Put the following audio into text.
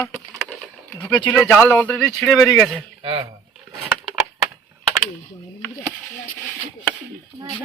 ঢুকেছিল, জাল অলরেডি ছিঁড়ে বেরিয়ে গেছে। হ্যাঁ।